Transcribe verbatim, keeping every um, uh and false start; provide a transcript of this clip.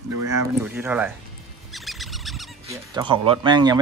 ดูฮะมันอยู่ที่เท่าไหร่ เจ้าของรถแม่งยังไม่